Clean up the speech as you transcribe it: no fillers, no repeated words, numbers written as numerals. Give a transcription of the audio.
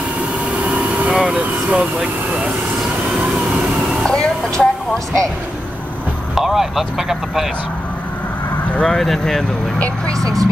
Oh, and it smells like rust. Clear for track course A. All right, let's pick up the pace. Ride and handling. Increasing speed.